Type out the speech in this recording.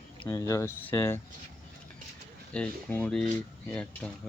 এই হচ্ছে এই কুঁড়ি একটা।